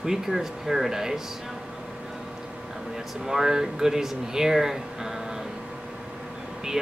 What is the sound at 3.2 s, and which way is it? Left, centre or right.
Speech, centre.